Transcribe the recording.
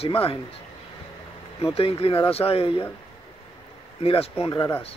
Imágenes. No te inclinarás a ellas, ni las honrarás.